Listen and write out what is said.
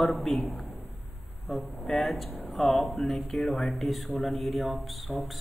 Beak, a patch of naked whitish swollen area of soft.